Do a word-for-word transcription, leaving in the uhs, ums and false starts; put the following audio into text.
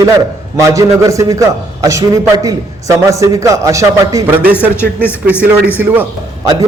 शेलार, माजी नगरसेविका अश्विनी पाटील, समाजसेविका आशा पाटील, प्रदेश सरचिटणीस प्रिसिलवा डिसिल्वा आदी.